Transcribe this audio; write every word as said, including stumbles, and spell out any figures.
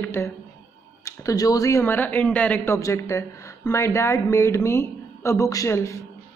है, तो जोजी हमारा इनडायरेक्ट ऑब्जेक्ट है। My dad made me a book shelf.